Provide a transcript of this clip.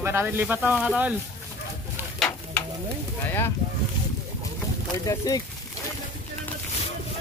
Natin lipat to mga tol. Kaya. For the six.